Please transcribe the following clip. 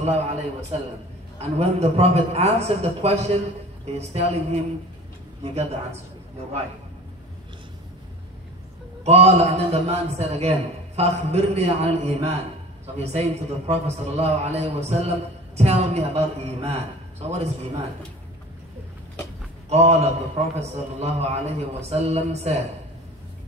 Alayhi wasallam. And when the Prophet answered the question, he is telling him, you got the answer, you're right. قال, and then the man said again, فأخبرني عن الإيمان. So he's saying to the Prophet sallallahu alayhi wasallam, tell me about Iman. So what is Iman? قال, the Prophet sallallahu alayhi wasallam said,